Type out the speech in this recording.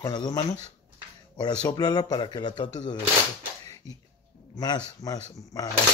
Con las dos manos. Ahora sóplala para que la trates de deshacer. Y más, más, más.